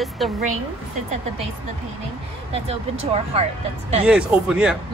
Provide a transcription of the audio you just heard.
The ring sits at the base of the painting. That's open to our heart. That's Venice. Yes, open, yeah.